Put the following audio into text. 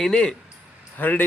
ને હરડે.